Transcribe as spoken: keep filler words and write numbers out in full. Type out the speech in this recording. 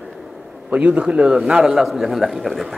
वयुदखिलुन नार, अल्लाह उसको जहन्नम दाखिल कर देता है।